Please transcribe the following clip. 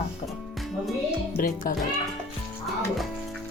Break ಆಗಲ್ಲ.